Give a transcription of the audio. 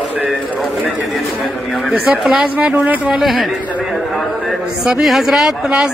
ये सब plasma donate वाले हैं। सभी हजरात प्लाज्मा।